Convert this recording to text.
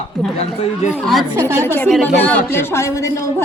यांचंही ज्येष्ठ आज नागरिक. सकाळपासून बघा आपल्या शाळेमध्ये नऊ.